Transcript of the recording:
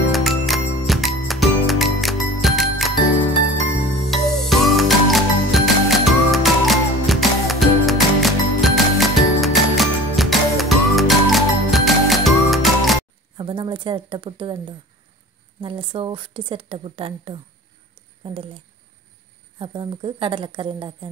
അപ്പോൾ നമ്മൾ ചിരട്ടപ്പുട്ട് കണ്ടോ, നല്ല സോഫ്റ്റ് ചിരട്ടപ്പുട്ടാണ് കേട്ടോ, കണ്ടില്ലേ. അപ്പോൾ നമുക്ക് കടലക്കറി ഉണ്ടാക്കാൻ.